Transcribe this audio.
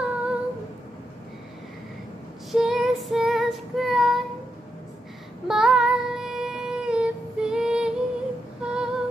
Jesus Christ, my living hope.